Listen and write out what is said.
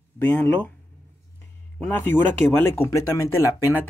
Véanlo. Una figura que vale completamente la pena.